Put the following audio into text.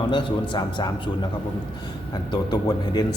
เนื้อ0330นะครับผมอันตัวบนให้เด่น